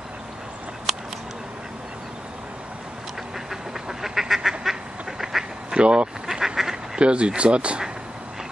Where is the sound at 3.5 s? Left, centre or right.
Centre.